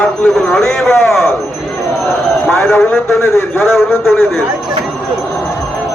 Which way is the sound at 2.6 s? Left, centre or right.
Left.